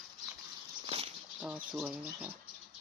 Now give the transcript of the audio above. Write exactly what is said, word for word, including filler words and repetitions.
ตอสวยนะคะ